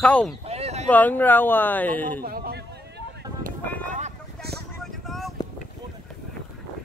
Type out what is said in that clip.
Không, vẫn ra ngoài.